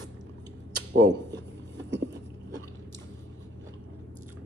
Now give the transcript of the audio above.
Whoa.